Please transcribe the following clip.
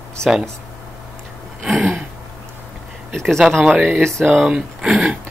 Science. इसके साथ हमारे इस।